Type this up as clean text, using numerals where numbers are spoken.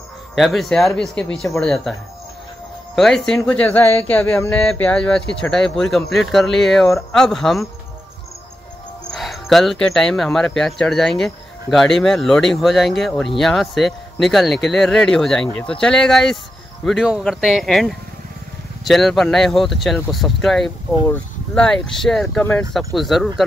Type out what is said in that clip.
या फिर सियार भी इसके पीछे पड़ जाता है। तो गाइस सीन कुछ ऐसा है कि अभी हमने प्याज व्याज की छटाई पूरी कंप्लीट कर ली है और अब हम कल के टाइम में हमारे प्याज चढ़ जाएंगे, गाड़ी में लोडिंग हो जाएंगे और यहाँ से निकलने के लिए रेडी हो जाएंगे। तो चलिए गाइस वीडियो को करते हैं एंड। चैनल पर नए हो तो चैनल को सब्सक्राइब और like share comment सब कुछ ज़रूर करना।